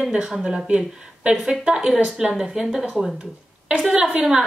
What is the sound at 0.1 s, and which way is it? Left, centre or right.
A woman's voice, centre.